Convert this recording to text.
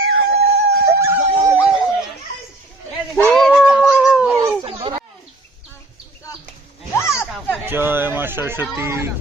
জয় মা সরস্বতী।